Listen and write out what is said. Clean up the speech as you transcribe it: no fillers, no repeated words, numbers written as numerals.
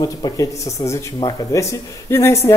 пакети с различни MAC адреси и днес.